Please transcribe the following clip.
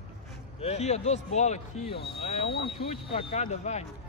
Aqui, ó, duas bolas aqui, ó. É um chute pra cada, vai.